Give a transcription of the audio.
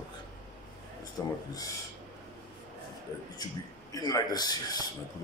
The stomach is, it should be in like this. Yes. I put